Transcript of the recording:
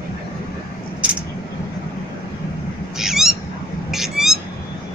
(no speech)